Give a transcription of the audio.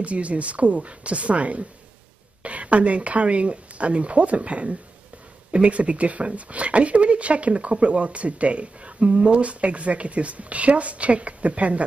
Use in school to sign, and then carrying an important pen, it makes a big difference. And if you really check in the corporate world today, most executives just check the pen that